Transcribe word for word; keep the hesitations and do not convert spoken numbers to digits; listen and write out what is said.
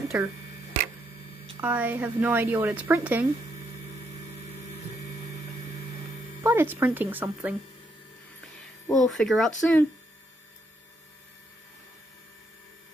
Printer. I have no idea what it's printing, but it's printing something. We'll figure out soon.